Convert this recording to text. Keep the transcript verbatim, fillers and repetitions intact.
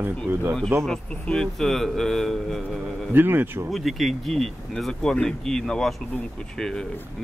Відповідати. Добре? Значить, що стосується е, Дільничого. Будь-яких дій, незаконних дій, на вашу думку, чи